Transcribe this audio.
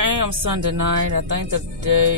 I am Sunday night. I think the day